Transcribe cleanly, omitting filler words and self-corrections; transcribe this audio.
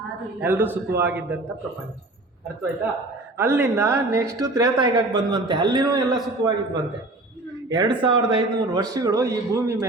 ಎಲ್ಲರೂ ಸುಖವಾಗಿದ್ದಂಥ ಪ್ರಪಂಚ. ಅರ್ಥವಾಯ್ತಾ? ಅಲ್ಲಿಂದ ನೆಕ್ಸ್ಟು ತ್ರೇತಾಯುಗಕ್ಕೆ ಬಂದ್ವಂತೆ. ಅಲ್ಲಿನೂ ಎಲ್ಲ ಸುಖವಾಗಿದ್ವಂತೆ. 2500 ವರ್ಷಗಳು ಈ ಭೂಮಿ ಮೇಲೆ.